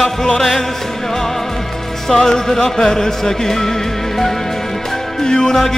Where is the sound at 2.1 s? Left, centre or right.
Centre.